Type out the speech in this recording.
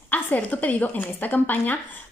Hacer tu pedido en esta campaña.